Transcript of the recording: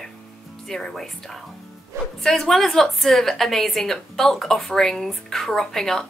Zero waste style. So as well as lots of amazing bulk offerings cropping up